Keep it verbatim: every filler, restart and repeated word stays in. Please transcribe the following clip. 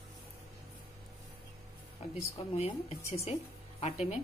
अब इसका मोयन अच्छे से आटे में।